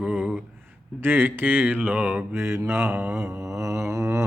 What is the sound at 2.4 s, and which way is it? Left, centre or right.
Mantra, right.